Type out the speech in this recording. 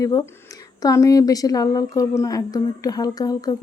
নিব। তো আমি বেশি লাল লাল করব না, একদম একটু হালকা হালকা।